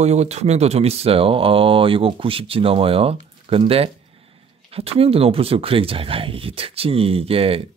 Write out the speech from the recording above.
이거 투명도 좀 있어요. 이거 90G 넘어요. 근데 투명도 높을수록 크랙이 잘 가요. 이게 특징이 이게.